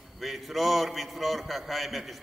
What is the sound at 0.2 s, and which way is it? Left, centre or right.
A man's voice, centre.